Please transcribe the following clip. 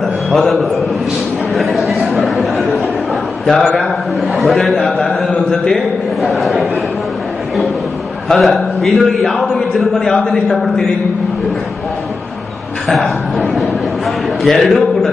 ಹೌದಲ್ವ? ಯಾವಾಗ ಮದುವೆ ದಾನದಲ್ಲಿ ಒಂದ್ಸತಿ, ಹೌದಾ? ಇದ್ರೊಳಗೆ ಯಾವುದು ವಿಜೃಂಭಣೆ, ಯಾವುದನ್ನು ಇಷ್ಟಪಡ್ತೀರಿ? ಎರಡೂ ಕೂಡ.